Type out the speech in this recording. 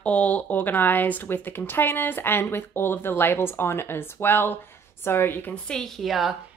All organized with the containers and with all of the labels on as well. So you can see here,